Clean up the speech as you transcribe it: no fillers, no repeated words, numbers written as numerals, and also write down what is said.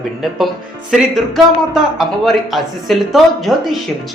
విన్నపం. శ్రీ దుర్గామాత అమ్మవారి ఆశీస్సులతో జ్యోతిష్యం.